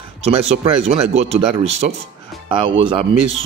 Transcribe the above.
To my surprise, when I got to that resort, I was amazed.